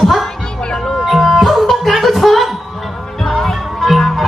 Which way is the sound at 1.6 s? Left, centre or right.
Centre.